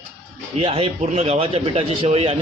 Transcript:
ही आहे पूर्ण गव्हाच्या पिठाची शेवई आणि.